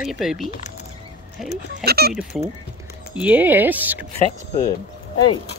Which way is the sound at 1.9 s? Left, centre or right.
Right.